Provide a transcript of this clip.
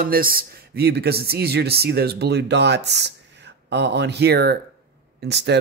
On this view because it's easier to see those blue dots on here instead.